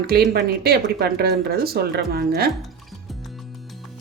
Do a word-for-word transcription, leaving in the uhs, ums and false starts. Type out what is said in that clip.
Clean பண்ணிவிட்டு எப்படி பண்ணுறதுன்றது சொல்கிறேன் வாங்க.